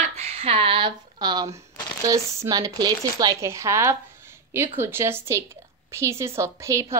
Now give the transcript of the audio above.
Have this manipulators like I have, you could just take pieces of paper.